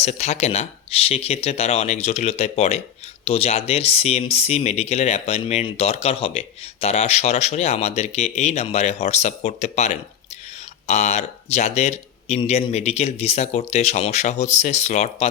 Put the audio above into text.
থাকে না, সেক্ষেত্রে তারা অনেক জটিলতায় পড়ে। তো যাদের সিএমসি মেডিকেলের অ্যাপয়েন্টমেন্ট দরকার হবে, তারা সরাসরি আমাদেরকে এই নাম্বারে হোয়াটসঅ্যাপ করতে পারেন। আর যাদের Indian medical visa করতে সমস্যা হচ্ছে, স্লট।